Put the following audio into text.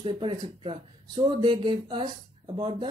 Paper, etc. So they gave us about the